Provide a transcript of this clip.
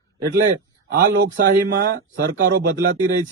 એટલે આ લોકશાહીમાં સરકારો બદલાતી રહી છે.